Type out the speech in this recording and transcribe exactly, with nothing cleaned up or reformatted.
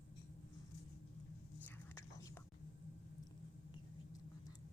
Я вернусь.